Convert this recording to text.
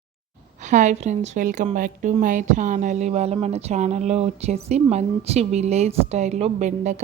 Hi friends, welcome back to my channel. ఇవాళ మన ఛానల్లో వచ్చేసి మంచి విలేజ్ స్టైల్లో బెండకాయ.